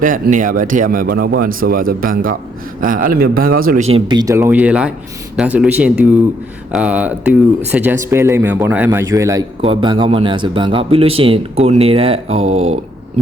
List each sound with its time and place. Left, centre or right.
0.0 s speech: right
3.9 s speech: centre